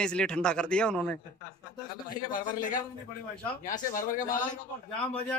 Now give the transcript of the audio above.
इसलिए ठंडा कर दिया उन्होंने। भर भर लेगा नहीं पड़े भाई साहब, यहाँ से भर भर के माल। यहाँ।